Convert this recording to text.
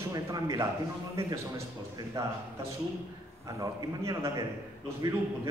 Sono entrambi i lati, normalmente sono esposte da sud a nord, in maniera da avere lo sviluppo.